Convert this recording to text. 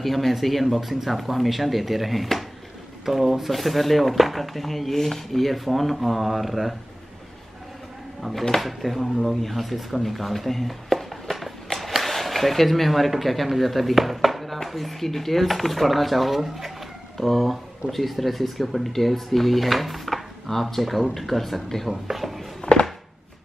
कि हम ऐसे ही अनबॉक्सिंग्स आपको हमेशा देते रहें। तो सबसे पहले ओपन करते हैं ये ईयरफोन और आप देख सकते हो हम लोग यहाँ से इसको निकालते हैं। पैकेज में हमारे को क्या क्या मिल जाता है दिखा देते हैं। अगर आप इसकी डिटेल्स कुछ पढ़ना चाहो तो कुछ इस तरह से इसके ऊपर डिटेल्स दी गई है, आप चेकआउट कर सकते हो।